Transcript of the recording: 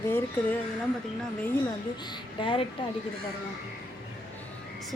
வேர்க்குது. அதெல்லாம் பார்த்திங்கன்னா வெயில் வந்து டைரெக்டாக அடிக்குது பாருங்கள்.